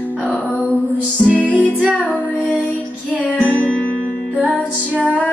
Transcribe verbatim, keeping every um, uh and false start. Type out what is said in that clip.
Oh, she don't really care about you.